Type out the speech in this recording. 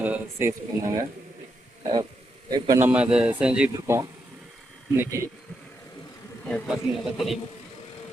செய்ய சொல்லியிருந்தாங்க. இப்போ நம்ம அதை செஞ்சிகிட்டு இருக்கோம். இன்றைக்கி பார்த்தீங்கன்னா தெரியும்.